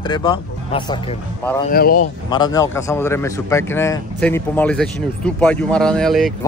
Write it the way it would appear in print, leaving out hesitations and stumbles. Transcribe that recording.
Treba. Masaker. Maranello. Maranelka samozrejme sú pekné. Ceny pomaly začínajú stúpať u Maraneliek.